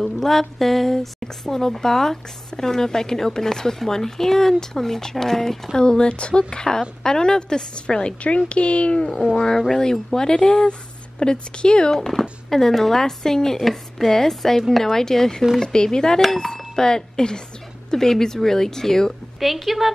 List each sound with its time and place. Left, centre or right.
0.0 s speech: centre
5.8 s speech: left
9.7 s speech: centre
11.9 s speech: centre
19.4 s speech: centre